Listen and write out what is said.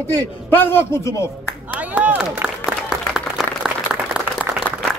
Բարվոք լուծումով։ Այո։